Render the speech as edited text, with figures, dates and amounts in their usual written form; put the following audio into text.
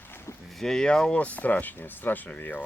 Wiejało strasznie, strasznie wiejało.